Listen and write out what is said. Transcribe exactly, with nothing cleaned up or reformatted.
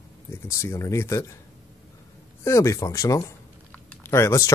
You can see underneath it. It'll be functional. All right, let's try.